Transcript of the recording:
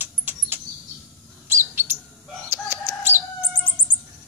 (no speech)